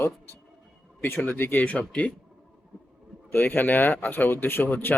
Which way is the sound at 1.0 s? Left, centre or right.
Left.